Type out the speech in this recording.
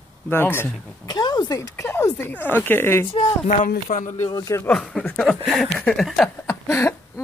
Εντάξει. Close it, close it. Οκ. Να μην φάνω λίγο κι εγώ.